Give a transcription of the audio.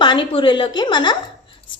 పానీపూరిలోకి మన